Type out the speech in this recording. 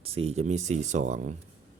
4 จะมี 42